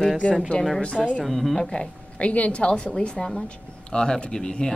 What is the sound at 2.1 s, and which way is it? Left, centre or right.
A woman's voice, left.